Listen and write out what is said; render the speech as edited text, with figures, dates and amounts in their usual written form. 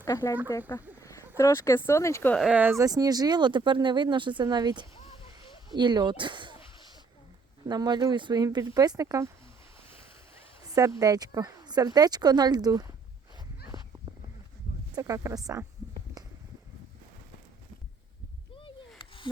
Гляньте, яка. Трошки сонечко засніжило, тепер не видно, що це навіть і льод. Намалюю своїм підписникам сердечко. Сердечко на льду. Така краса.